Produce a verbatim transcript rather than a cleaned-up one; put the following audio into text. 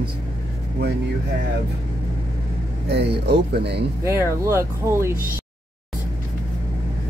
When you have a opening. There, look, holy sh.